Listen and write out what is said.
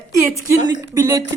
Etkinlik bileti.